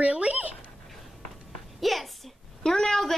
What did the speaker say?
Really? Yes, you're now the